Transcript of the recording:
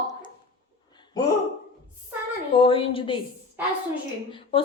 Bu? Sana ne? O oyuncu değil. Ben sunucuyum. O